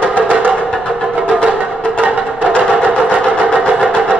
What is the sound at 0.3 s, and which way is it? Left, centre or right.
Music, right.